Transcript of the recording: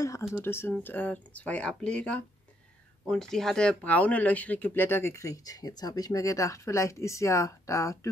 Also das sind zwei Ableger. Und die hatte braune, löchrige Blätter gekriegt. Jetzt habe ich mir gedacht, vielleicht ist ja da